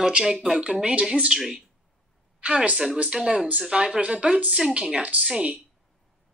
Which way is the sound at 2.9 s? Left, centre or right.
Right.